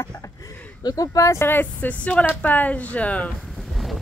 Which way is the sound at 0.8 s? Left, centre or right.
Left.